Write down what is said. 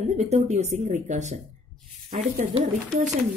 Without using recursion. அடுத்தது recursion.